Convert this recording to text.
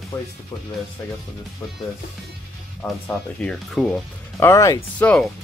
Place to put this. I guess we'll just put this on top of here. Cool. All right, so